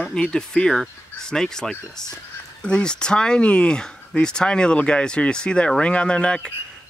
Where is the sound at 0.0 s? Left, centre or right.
Centre.